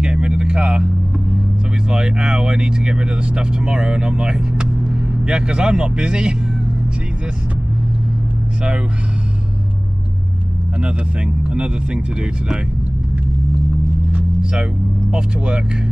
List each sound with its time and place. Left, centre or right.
0.0 s vehicle: right
1.9 s speech: centre
10.8 s speech: right
14.4 s speech: centre